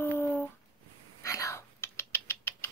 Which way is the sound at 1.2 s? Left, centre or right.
Centre.